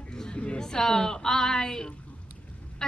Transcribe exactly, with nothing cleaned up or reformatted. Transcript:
So I.